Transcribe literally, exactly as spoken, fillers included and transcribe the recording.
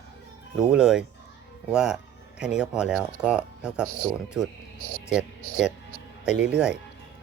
รู้เลยว่าแค่นี้ก็พอแล้วก็เท่ากับ ศูนย์จุดเจ็ดเจ็ด ไปเรื่อยๆ